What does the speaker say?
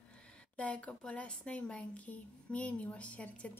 Dla Jego bolesnej męki, miej miłosierdzie.